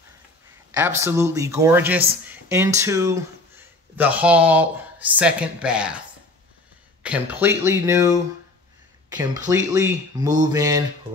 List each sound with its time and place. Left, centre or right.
0.7 s speech: centre